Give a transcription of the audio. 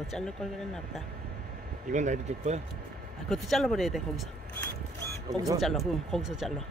자를 걸 그랬나 보다. 이건 놔둘 거야? 아, 그것도 잘라버려야 돼, 거기서. 거기서 잘라. 응, 거기서 잘라.